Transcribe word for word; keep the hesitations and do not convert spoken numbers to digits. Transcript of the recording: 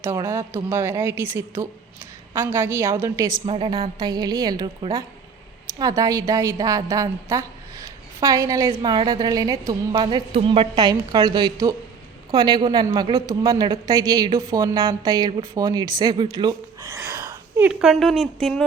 ತೊಗೊಳೋದ ತುಂಬ ವೆರೈಟೀಸ್ ಇತ್ತು. ಹಂಗಾಗಿ ಯಾವುದನ್ನು ಟೇಸ್ಟ್ ಮಾಡೋಣ ಅಂತ ಹೇಳಿ ಎಲ್ಲರೂ ಕೂಡ ಅದ ಇದ ಇದ ಅದ ಅಂತ ಫೈನಲೈಸ್ ಮಾಡೋದ್ರಲ್ಲೇ ತುಂಬ ಅಂದರೆ ತುಂಬ ಟೈಮ್ ಕಳೆದೋಯ್ತು. ಕೊನೆಗೂ ನನ್ನ ಮಗಳು ತುಂಬ ನಡುಗ್ತಾ ಇದೆಯಾ, ಇಡು ಫೋನ್ನ ಅಂತ ಹೇಳ್ಬಿಟ್ಟು ಫೋನ್ ಇಡ್ಸೇ ಬಿಟ್ಲು. ಇಟ್ಕೊಂಡು ನೀನು ತಿನ್ನು.